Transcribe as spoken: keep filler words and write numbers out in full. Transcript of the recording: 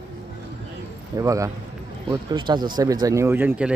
हे बघा, उत्कृष्ट असं सभेचं नियोजन केलं.